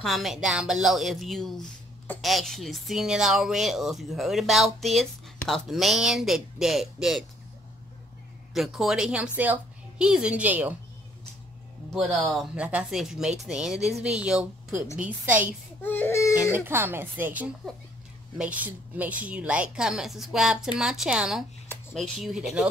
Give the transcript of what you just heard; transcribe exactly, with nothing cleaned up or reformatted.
Comment down below if you've actually seen it already or if you heard about this. Cause the man that, that, that recorded himself, he's in jail. But, uh, like I said, if you made it to the end of this video, put be safe in the comment section. Make sure, make sure you like, comment, subscribe to my channel. Make sure you hit the